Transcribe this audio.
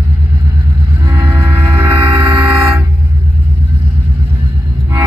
(no speech)